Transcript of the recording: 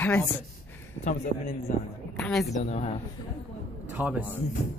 Thomas. Thomas, open InDesign. Thomas. We don't know how. Thomas.